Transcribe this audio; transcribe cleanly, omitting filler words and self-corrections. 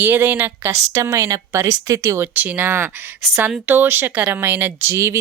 ఏదైనా కష్టమైన పరిస్థితి వచ్చినా సంతోషకరమైన జీవితం.